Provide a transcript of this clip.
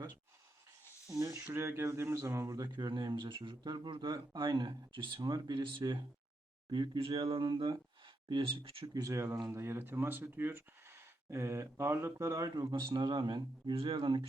Şimdi şuraya geldiğimiz zaman buradaki örneğimize çocuklar, burada aynı cisim var. Birisi büyük yüzey alanında, birisi küçük yüzey alanında yere temas ediyor. Ağırlıklar aynı olmasına rağmen yüzey alanı